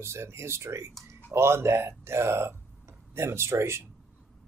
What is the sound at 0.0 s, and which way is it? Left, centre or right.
Speech, right.